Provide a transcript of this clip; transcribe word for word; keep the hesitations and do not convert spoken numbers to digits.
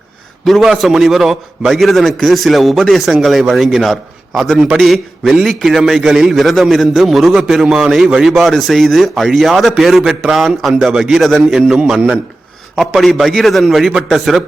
துர்வாச முனிவரோ பகீரதனுக்கு சில உபதேசங்களை வழங்கினார். அதன்படி வெள்ளிக்கிழமைகளில் விரதமிருந்து முருகப்பெருமானை வழிபாடு செய்து அழியாத பேறு பெற்றான் அந்த பகீரதன் என்னும் மன்னன். அப்படி பகீரதன் வழிபட்ட சிறப்பு.